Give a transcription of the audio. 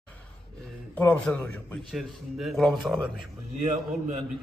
Kulağım senin hocam. Buyur. İçerisinde Kulağımı sana vermişim. Riya olmayan bir